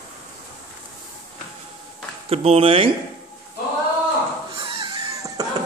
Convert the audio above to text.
Good morning.